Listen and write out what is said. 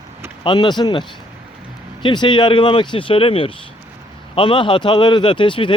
Anlasınlar. Kimseyi yargılamak için söylemiyoruz. Ama hataları da tespit